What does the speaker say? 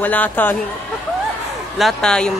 Wala tayong